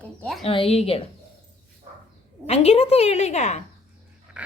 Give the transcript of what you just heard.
ಹಾಂ, ಈಗ ಹೇಳು. ಹಂಗಿರುತ್ತೆ, ಹೇಳೀಗ.